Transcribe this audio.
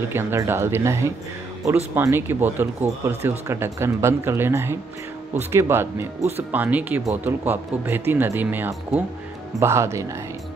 के अंदर डाल देना है और उस पानी की बोतल को ऊपर से उसका ढक्कन बंद कर लेना है। उसके बाद में उस पानी की बोतल को आपको बहती नदी में आपको बहा देना है।